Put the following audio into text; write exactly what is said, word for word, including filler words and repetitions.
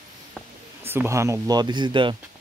Subhanallah, this is the.